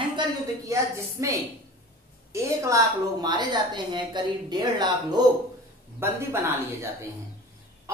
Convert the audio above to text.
भयंकर युद्ध किया जिसमें 1 लाख लोग मारे जाते हैं, करीब 1.5 लाख लोग बंदी बना लिए जाते हैं।